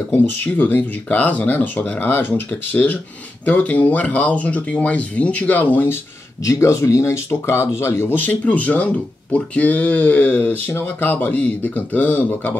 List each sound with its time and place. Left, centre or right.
0.4 s speech: left
6.4 s speech: left